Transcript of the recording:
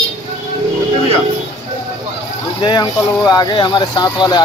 रुक जाइए अंकल, वो आगे हमारे साथ वाले।